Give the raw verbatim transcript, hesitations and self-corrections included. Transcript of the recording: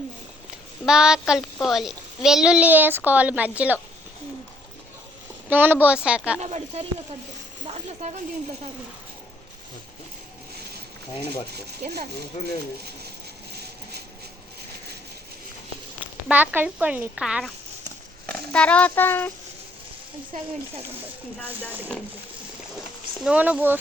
బాగా కలుపుకోవాలి. వెల్లుల్లి వేసుకోవాలి మధ్యలో నూనె పోసాక. కింద పడి సరిగా కట్టు. దాంట్లో సగం, దీంట్లో సగం. పైన పట్టుకో. కింద. లేదు. బాగా కలుపుకోండి కారం. తర్వాత అది సగం, ఇది సగం పట్టు. నూనె పోసు.